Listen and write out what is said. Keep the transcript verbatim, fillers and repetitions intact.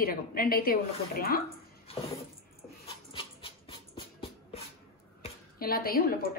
சீரகம் ரெண்டைத்தையும் உள்ள போட்டுடலாம். எல்லாத்தையும் உள்ள போட்டு.